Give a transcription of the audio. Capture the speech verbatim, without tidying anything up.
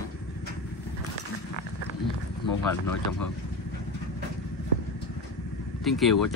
Mô hình nuôi chồn hương. Tiếng kêu của.